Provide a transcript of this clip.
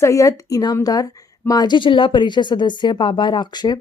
सय्यद इनामदार, माजी जिल्हा परिषद सदस्य बाबा राक्षे.